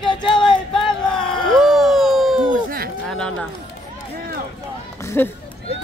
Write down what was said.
Who was that? I don't know.